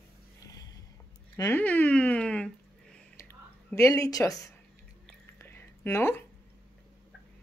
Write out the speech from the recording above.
Delicios. Nu?